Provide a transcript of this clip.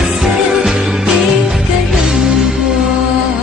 一个人过。